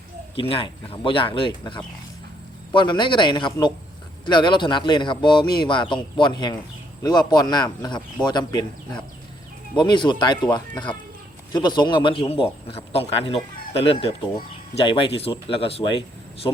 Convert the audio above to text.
กินง่ายนะครับบ่ยากเลยนะครับ ป้อนแบบไหนก็ได้นะครับ นกแล้วแต่เราถนัดเลยนะครับบ่มีว่าต้องป้อนแห้งหรือว่าป้อนน้ำนะครับบ่จำเป็นนะครับ บ่มีสูตรตายตัวนะครับ จุดประสงค์ก็เหมือนที่ผมบอกนะครับต้องการให้นกเจริญเติบโตใหญ่ไวที่สุดแล้วก็สวยสม